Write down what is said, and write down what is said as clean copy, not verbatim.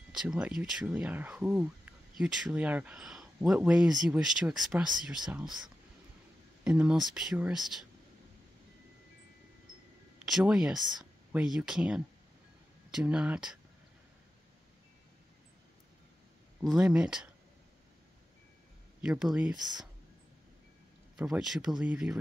to what you truly are, who you truly are, what ways you wish to express yourselves in the most purest, joyous way you can. Do not limit your beliefs for what you believe you